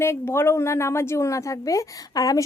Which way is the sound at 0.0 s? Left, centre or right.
Left.